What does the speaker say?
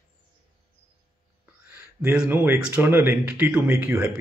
There is no external entity to make you happy.